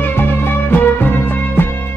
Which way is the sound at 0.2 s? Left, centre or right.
Left.